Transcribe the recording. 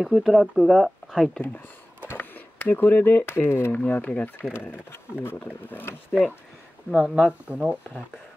F トラックが入っております。で、これで、見分けがつけられるということでございまして、まあ、Mac のトラック。